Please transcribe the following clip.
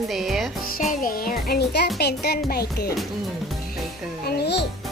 เดฟ ใช่แล้ว อันนี้ก็เป็นต้นใบเตย ใบเตย อันนี้